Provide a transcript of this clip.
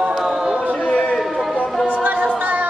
수고하셨어요.